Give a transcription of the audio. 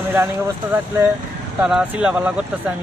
আমি রানিং অবস্থা থাকলে তারা চিল্লাপাল্লা করতেছে, আমি।